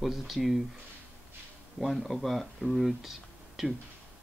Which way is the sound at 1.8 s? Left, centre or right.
Centre.